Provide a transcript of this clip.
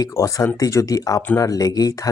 অশান্তি যদি আপনার লেগেই থাকে।